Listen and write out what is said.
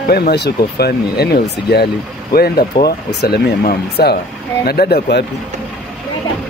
Wewe maisha uko funny. Anyway, usijali. Wewe enda poa, usalimie mama, sawa? Na dada kwa wapi? Dada.